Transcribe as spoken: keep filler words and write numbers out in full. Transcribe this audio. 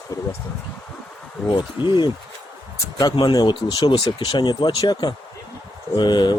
Перевести. От. І так в мене от лишилося в кишені два чека. Е,